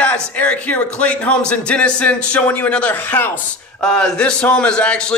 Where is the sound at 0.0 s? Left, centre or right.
Left.